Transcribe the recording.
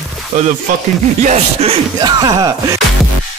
Oh, the fucking yes!